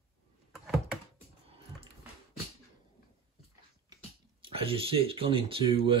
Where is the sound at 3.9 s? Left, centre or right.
Right.